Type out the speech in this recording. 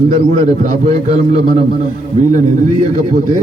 అందరు కూడా రేపు రాబోయే కాలంలో మనం వీళ్ళని ఎదిరియకపోతే.